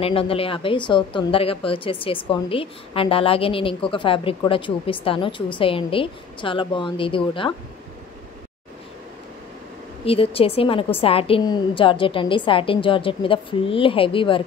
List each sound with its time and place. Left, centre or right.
0.0 s a woman's voice: left
10.0 s a woman's voice: left